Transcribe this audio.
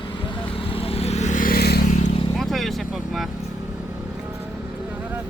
શું થયું છે પગમાં?